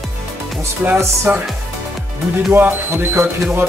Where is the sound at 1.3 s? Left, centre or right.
Right.